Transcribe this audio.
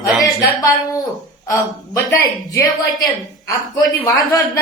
અને દરબારનું બધા જે હોય તે આપ કોઈ દી વાંધો જ.